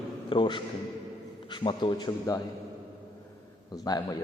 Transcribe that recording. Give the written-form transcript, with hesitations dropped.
Трошки шматочок дай. Знаємо.